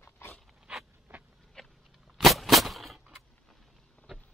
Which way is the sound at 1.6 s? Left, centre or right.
Centre.